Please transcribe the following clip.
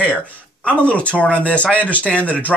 Hair. I'm a little torn on this. I understand that a dry